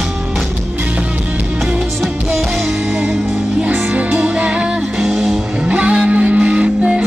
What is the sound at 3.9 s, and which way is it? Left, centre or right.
Music, right.